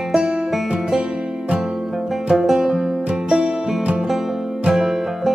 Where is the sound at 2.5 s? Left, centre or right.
Centre.